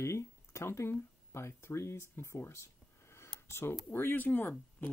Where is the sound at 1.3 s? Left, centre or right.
Left.